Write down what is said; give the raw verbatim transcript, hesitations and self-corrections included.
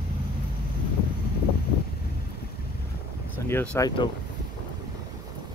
It's on the other side though.